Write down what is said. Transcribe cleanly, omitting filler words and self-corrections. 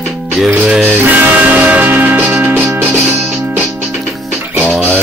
Giving up.